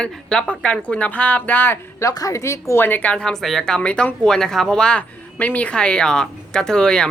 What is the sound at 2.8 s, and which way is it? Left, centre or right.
Speech, left.